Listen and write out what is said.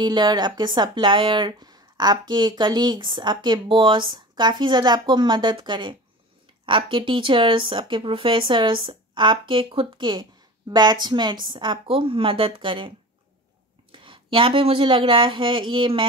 Dealer, आपके supplier, आपके colleagues, आपके बॉस काफ़ी ज़्यादा आपको मदद करें। आपके टीचर्स, आपके प्रोफेसर्स, आपके खुद के बैचमेट्स आपको मदद करें। यहाँ पे मुझे लग रहा है ये मैं।